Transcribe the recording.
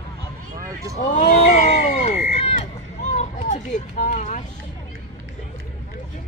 Oh! That's a bit harsh.